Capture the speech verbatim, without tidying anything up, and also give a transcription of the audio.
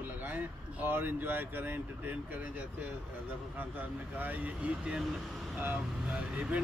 लगाएं और इंजॉय करें, एंटरटेन करें। जैसे ज़फ़र खान साहब ने कहा, ये ईट इन इवेंट।